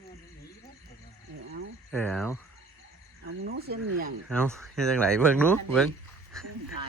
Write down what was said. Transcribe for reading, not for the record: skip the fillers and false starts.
เออ เอา เออ เอา เอามึงนู้เสียงเมียง เอา เฮ็ดจั่งใดเบิ่งดู เบิ่ง